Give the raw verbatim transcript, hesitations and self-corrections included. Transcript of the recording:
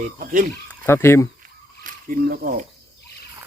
ทับทิม ทับทิม ทิมแล้วก็